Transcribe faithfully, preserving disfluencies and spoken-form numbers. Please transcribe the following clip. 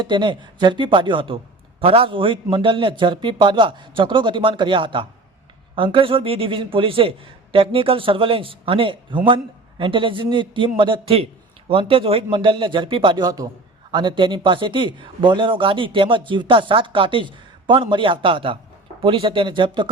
તેને ઝડપી પાડ્યો હતો. ફરાર રોહિત મંડલને ઝડપી પાડવા ચક્રો ગતિમાન કર્યા હતા. અંકલેશ્વર બી ડિવિઝન પોલીસે ટેકનિકલ સર્વેલન્સ અને હ્યુમન ઇન્ટેલિજન્સની ટીમ મદદથી વોન્ટેડ રોહિત મંડલને ઝડપી પાડ્યો હતો અને તેની પાસેથી બોલેરો ગાડી તેમજ જીવતા સાત કાર્ટ્રીજ પણ મળી આવતા હતા. પોલીસે તેને જપ્ત.